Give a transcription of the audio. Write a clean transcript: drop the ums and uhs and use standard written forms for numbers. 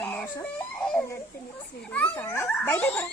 സന്തോഷം. ഇനി അടുത്ത നെക്സ്റ്റ് വീഡിയോയിൽ കാണാം. Bye bye.